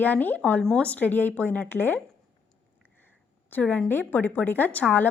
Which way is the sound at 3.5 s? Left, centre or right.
Left.